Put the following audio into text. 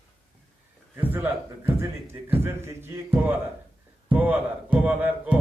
Kızıl atlı, kızıl itli, kızıl tilkiyi kovalar. Kovalar, kovalar, kovalar.